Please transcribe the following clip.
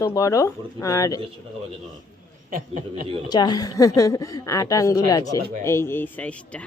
বড়, আর 4-8 আঙ্গুল আছে এই সাইজটা।